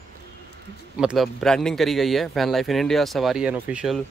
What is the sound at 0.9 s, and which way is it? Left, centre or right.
A man's voice, centre.